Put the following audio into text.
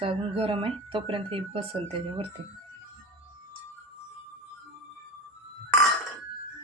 अजून गरम आहे तोपर्यंत हे बसल त्याच्यावरती.